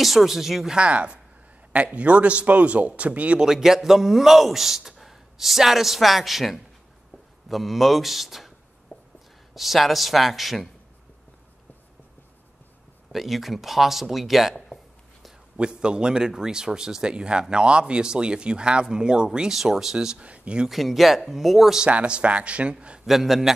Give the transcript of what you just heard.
Resources you have at your disposal to be able to get the most satisfaction, the most satisfaction that you can possibly get with the limited resources that you have. Now, obviously, if you have more resources, you can get more satisfaction than the next.